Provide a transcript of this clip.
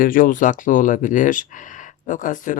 Yol uzaklığı olabilir. Lokasyon.